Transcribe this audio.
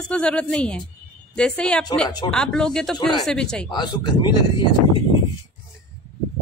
उसको जरूरत नहीं है। जैसे ही आपने आप लोगे तो फिर उसे भी चाहिए। आज तो गर्मी लग रही है।